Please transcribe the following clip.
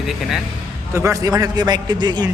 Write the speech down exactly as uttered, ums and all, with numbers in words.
দেখে নেন। তো ভিউয়ার্স, এবার থেকে বাইকটির যে।